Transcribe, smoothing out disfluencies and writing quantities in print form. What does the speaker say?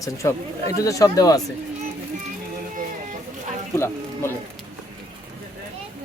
সব এটা সব দেওয়া আছে। বলে।